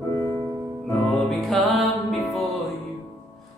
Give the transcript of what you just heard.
Lord, we come before you.